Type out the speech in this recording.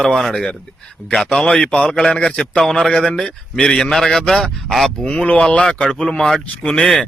చంద్రబాబు నాయుడు గారిది. గతంలో ఈ పవన్ కళ్యాణ్ గారు చెప్తా ఉన్నారు కదండి, మీరు విన్నారు కదా, ఆ భూముల వల్ల కడుపులు మార్చుకుని.